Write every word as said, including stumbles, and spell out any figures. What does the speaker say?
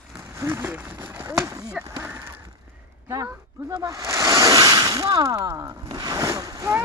그러지. 자, 부숴봐. 와.